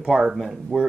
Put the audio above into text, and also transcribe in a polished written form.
Department.